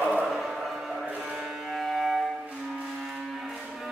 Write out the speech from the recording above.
(no speech)